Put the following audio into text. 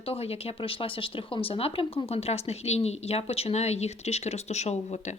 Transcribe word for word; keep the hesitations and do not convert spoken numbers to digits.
Того, як я пройшлася штрихом за напрямком контрастних ліній, я починаю їх трішки розтушовувати.